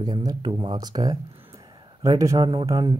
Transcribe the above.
के अंदर 2 मार्क्स का है। Write a short note on